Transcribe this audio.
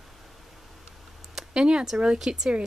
And yeah, it's a really cute series.